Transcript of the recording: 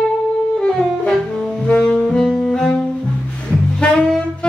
(no speech)